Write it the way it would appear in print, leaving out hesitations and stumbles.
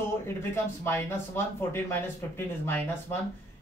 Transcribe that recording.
So it becomes minus 1, 14 minus 15 is minus 1.